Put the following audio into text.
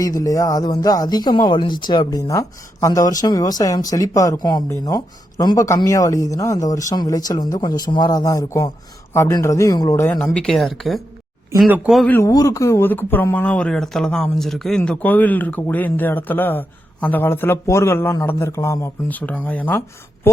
இது இல்லையா, அது வந்து அதிகமாக வழிஞ்சிச்சு அப்படின்னா அந்த வருஷம் விவசாயம் செழிப்பாக இருக்கும் அப்படின்னும், ரொம்ப கம்மியாக வழியுதுன்னா அந்த வருஷம் விளைச்சல் வந்து கொஞ்சம் சுமாராக தான் இருக்கும் அப்படின்றது இவங்களுடைய நம்பிக்கையாக இருக்குது. இந்த கோவில் ஊருக்கு ஒதுக்குப்புறமான ஒரு இடத்துல தான் அமைஞ்சிருக்கு. இந்த கோவில் இருக்கக்கூடிய இந்த இடத்துல அந்த காலத்தில் போர்கள்லாம் நடந்திருக்கலாம் அப்படின்னு சொல்கிறாங்க. ஏன்னா